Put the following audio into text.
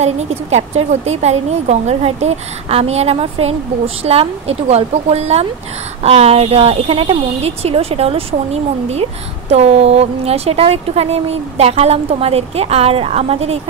পারিনি, কিছু ক্যাপচার করতেই পারিনি। ওই গঙ্গার ঘাটে আমি আর আমার ফ্রেন্ড বসলাম, একটু গল্প করলাম। আর এখানে একটা মন্দির ছিল, সেটা হলো শনি মন্দির। তো সেটাও একটুখানি আমি দেখালাম তোমাদেরকে। আর আমাদের এখানে।